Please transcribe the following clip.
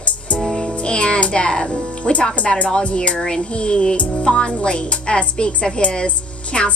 And we talk about it all year, and he fondly speaks of his counselor.